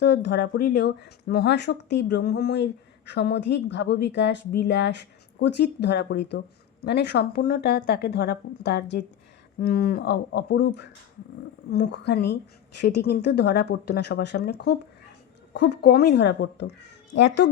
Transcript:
ধরা পড়িলেও মহাশক্তি ব্রহ্মময়ীর সমধিক ভাববিকাশ বিলাস ক্বচিৎ ধরা পড়িত। মানে সম্পূর্ণটা তাকে ধরা, তার যে অপরূপ মুখখানি সেটি কিন্তু ধরা পড়তো না সবার সামনে, খুব খুব কমই ধরা পড়তো। এত।